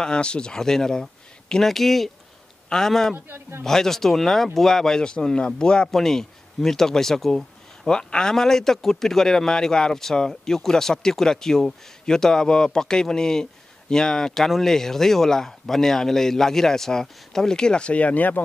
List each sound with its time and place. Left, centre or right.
0.0 s speech: centre
3.3 s speech: right
3.6 s speech: centre; by 18.4 s left